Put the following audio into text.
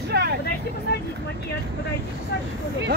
Подойти посадить, нет, подойти посадить.